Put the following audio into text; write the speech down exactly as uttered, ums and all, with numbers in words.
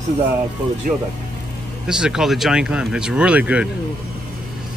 This is uh, called geoduck. This is called a giant clam. It's really good.